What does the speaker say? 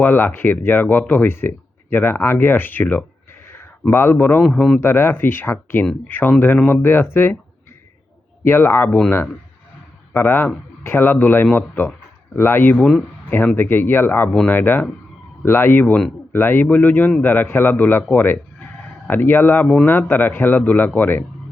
ওয়াল আখির, যারা গত হয়েছে, যারা আগে আসছিল। বাল বরং হুম তারা ফি শাক্কিন, সন্দেহের মধ্যে আছে। ইয়াল আবুনা, তারা খেলাধুলায় মত্ত। লাইবুন, এখান থেকে ইয়াল আবুনা, এটা লাইবুন, লাইবুলুজন যারা খেলাধুলা করে, আর ইয়াল আবুনা তারা খেলাধুলা করে।